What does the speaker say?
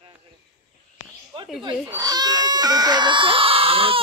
এই যে দুটো এনেছে।